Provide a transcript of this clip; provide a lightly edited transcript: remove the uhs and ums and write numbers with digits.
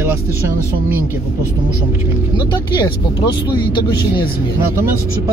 Elastyczne, one są miękkie, po prostu muszą być miękkie. No tak jest, po prostu i tego się nie zmieni. Natomiast w przypadku